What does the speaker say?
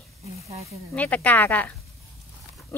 ใช่ ในตะกร้ากะ